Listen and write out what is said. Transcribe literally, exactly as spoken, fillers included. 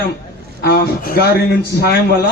ఆ, గారి నుంచి సహాయం వల్ల.